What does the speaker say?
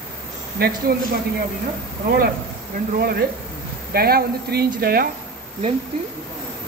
Next வந்து பார்த்தீங்க அப்படின்னா ரோலர், ரெண்டு ரோலரு. டயா வந்து 3 இன்ச் டயா, லென்த்து.